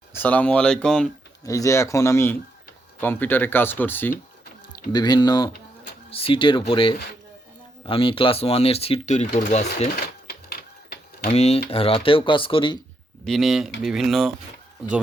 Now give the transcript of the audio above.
আসসালামু আলাইকুম। এই যে এখন আমি কম্পিউটারে কাজ করছি বিভিন্ন সিটের উপরে। আমি ক্লাস ওয়ানের সিট তৈরি করব আজকে। আমি রাতেও কাজ করি, দিনে বিভিন্ন জমি।